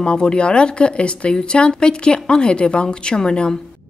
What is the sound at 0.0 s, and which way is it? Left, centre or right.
Speech, left.